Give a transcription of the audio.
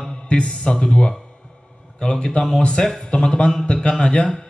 Tis 12. Kalau kita mau save, teman-teman tekan aja.